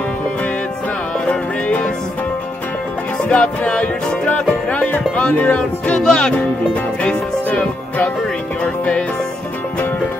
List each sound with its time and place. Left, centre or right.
1.2 s music: left
3.3 s music: left
5.9 s speech: centre
6.7 s music: left